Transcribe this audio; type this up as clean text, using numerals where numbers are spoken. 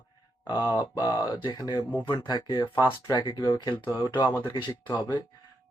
বা যেখানে মুভমেন্ট থাকে, ফাস্ট ট্র্যাকে কিভাবে খেলতে হয়, ওটাও আমাদেরকে শিখতে হবে।